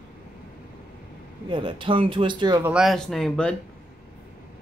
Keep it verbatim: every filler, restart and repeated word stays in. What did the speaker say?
You got a tongue twister of a last name, bud.